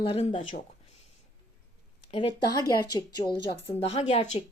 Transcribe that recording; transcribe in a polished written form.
Da çok. Evet, daha gerçekçi olacaksın, daha gerçekçi.